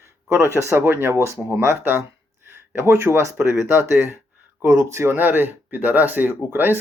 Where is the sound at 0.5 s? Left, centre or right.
Right.